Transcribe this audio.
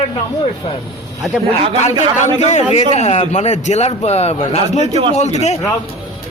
নামও এফআইআর। আচ্ছা, বলছি কালকে মানে জেলার রাজনৈতিক মহল থেকে।